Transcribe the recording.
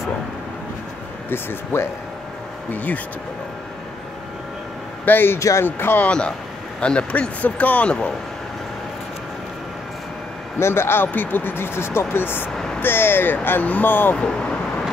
From. This is where we used to belong. Bajan Carna and the Prince of Carnival. Remember how people did used to stop and stare and marvel?